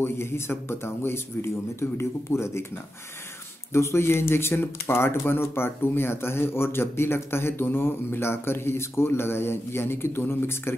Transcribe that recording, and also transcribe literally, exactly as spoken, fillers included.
यही सब बताऊंगा इस वीडियो में, तो वीडियो को पूरा देखना। दोस्तों ये injection part one और पार्ट टू में आता है और जब भी लगता है दोनों मिलाकर ही इसको लगाया, यानी कि दोनों मिक्स कर।